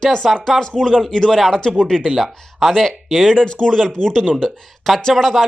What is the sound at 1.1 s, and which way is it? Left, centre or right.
Speech, centre.